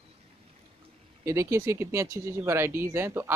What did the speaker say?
ये देखिए इसकी कितनी अच्छी अच्छी वैरायटीज़ हैं। तो।